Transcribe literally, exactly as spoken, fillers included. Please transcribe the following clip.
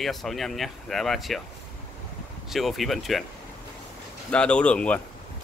Ích sáu lăm nhé, giá ba triệu, chưa có phí vận chuyển. Đã đấu đổi nguồn.